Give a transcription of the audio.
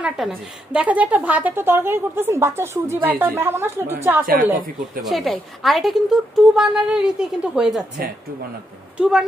বার্নারটা নেন। দেখা যায় একটা ভাত একটা তরকারি করতেছেন, বাচ্চা সুজি বা একটা মেহমান আসলে একটু চা করলেন, সেটাই। আর এটা কিন্তু টু বার্নারের রীতি কিন্তু হয়ে যাচ্ছে। হ্যাঁ, two burner. Two burner.